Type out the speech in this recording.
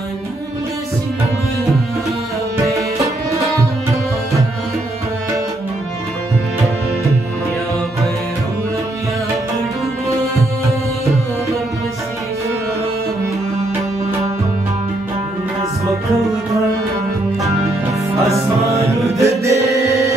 اسمان.